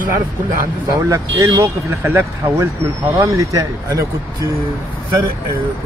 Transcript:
عارف كل عندي. بقول لك إيه الموقف اللي خلاك تحولت من حرامي لتائب؟ أنا كنت سارق.